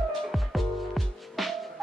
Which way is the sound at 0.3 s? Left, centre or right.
Centre.